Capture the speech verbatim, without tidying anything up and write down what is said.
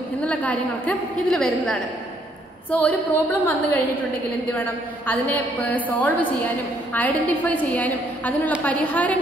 എന്നുള്ള കാര്യങ്ങളൊക്കെ ഇതിൽ വരുന്നതാണ്. സോ ഒരു പ്രോബ്ലം വന്നു കഴിഞ്ഞിട്ടുണ്ടെങ്കിൽ എന്ത് വേണം? അതിനെ സോൾവ് ചെയ്യാനും ഐഡന്റിഫൈ ചെയ്യാനും അതിനുള്ള പരിഹാരം.